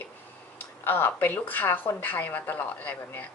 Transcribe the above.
เป็นลูกค้าคนไทยมาตลอดอะไรแบบเนี้ย